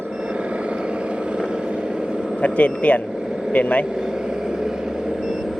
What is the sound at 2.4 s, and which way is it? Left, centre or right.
Speech, left.